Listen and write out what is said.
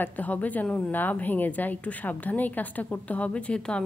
রাখতে হবে যেন না ভেঙে যায়, একটু সাবধানে এই কাজটা করতে হবে। যেহেতু আমি